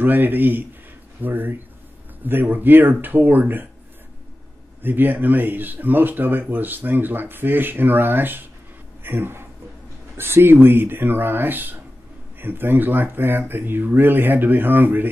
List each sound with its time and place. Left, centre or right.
0.0 s speech: right
4.8 s speech: right